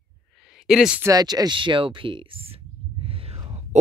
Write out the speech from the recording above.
It is such a showpiece.